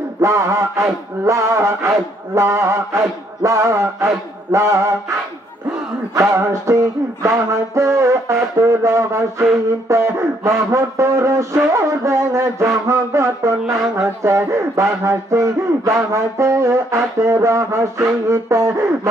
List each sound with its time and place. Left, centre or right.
0.2 s a man's voice: right
7.2 s a man's voice: right